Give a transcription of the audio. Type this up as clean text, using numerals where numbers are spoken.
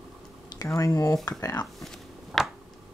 Going walkabout.